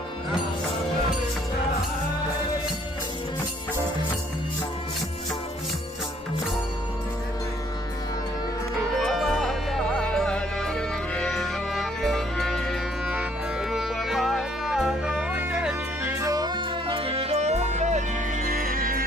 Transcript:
रूप पाहता लोचनी लोचनी, रूप पाहता लोचनी लोचनी लोचनी.